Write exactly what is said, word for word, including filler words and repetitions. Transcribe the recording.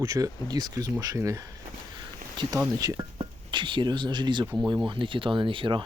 Куча дисків з машини. Титани чи, чи хер його знає, желізо, по-моєму, не титани, ні хера.